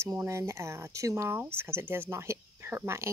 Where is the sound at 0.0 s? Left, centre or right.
Right.